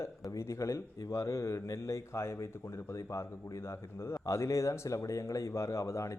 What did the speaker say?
வீதிகளில் இவ்வாறு நெல்லை காய வைத்துக் கொண்டிருப்பதை பார்க்கக்கூடியதாக இருந்தது. அதிலேதான் சில விடயங்களை இவ்வாறு அவதானித்து.